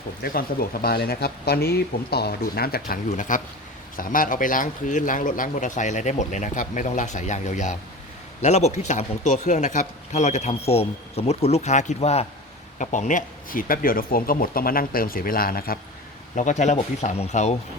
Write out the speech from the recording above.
ผมได้ความสะดวกสบายเลยนะครับ ตอนนี้ผมต่อดูดน้ำจากถังอยู่นะครับ สามารถเอาไปล้างพื้นล้างรถล้างมอเตอร์ไซค์อะไรได้หมดเลยนะครับ ไม่ต้องลากสายยางยาวๆ และระบบที่ 3 ของตัวเครื่องนะครับ ถ้าเราจะทำโฟม สมมุติคุณลูกค้าคิดว่ากระป๋องเนี้ยฉีดแป๊บเดียวเดี๋ยวโฟมก็หมดต้องมานั่งเติมเสียเวลานะครับ เราก็ใช้ระบบที่ 3 ของเขา